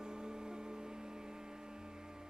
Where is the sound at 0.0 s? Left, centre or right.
Right.